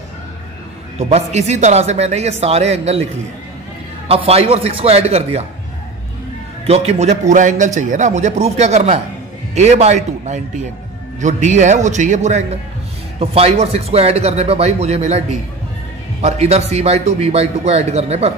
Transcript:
तो बस इसी तरह से मैंने ये सारे एंगल लिख लिए। अब 5 और 6 को ऐड कर दिया क्योंकि मुझे पूरा एंगल चाहिए ना, मुझे प्रूफ क्या करना है, A by 2 90 angle, जो डी है वो चाहिए पूरा एंगल। तो 5 और 6 को ऐड करने पर भाई मुझे मिला डी, और इधर C by 2 B by 2 को ऐड करने पर।